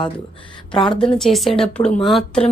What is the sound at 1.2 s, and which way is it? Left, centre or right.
Speech, centre.